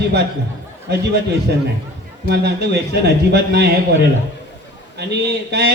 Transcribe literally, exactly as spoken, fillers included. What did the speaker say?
अजिबात नाही, अजिबात व्यसन नाही. तुम्हाला सांगतो, व्यसन अजिबात नाही आहे पोरेला. आणि काय.